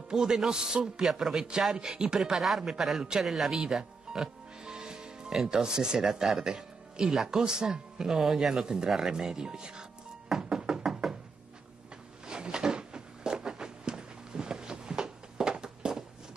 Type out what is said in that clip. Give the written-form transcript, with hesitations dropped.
Pude, no supe aprovechar y prepararme para luchar en la vida. Entonces era tarde. Y la cosa, no, ya no tendrá remedio, hija.